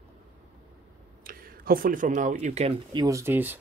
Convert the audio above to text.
Hopefully from now you can use this.